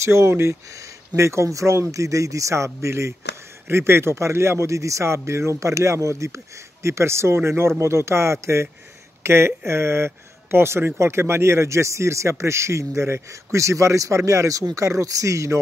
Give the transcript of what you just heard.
Nei confronti dei disabili. Ripeto, parliamo di disabili, non parliamo di persone normodotate che possono in qualche maniera gestirsi a prescindere. Qui si va a risparmiare su un carrozzino.